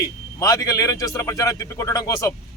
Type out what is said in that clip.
మాదిగ లేరని చేస్తున్న ప్రచారాన్ని తిప్పికొట్టడం కోసం.